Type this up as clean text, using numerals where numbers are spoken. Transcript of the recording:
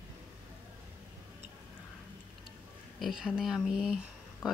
এখানে আমি।